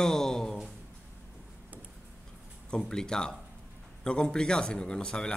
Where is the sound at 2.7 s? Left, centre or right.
Centre.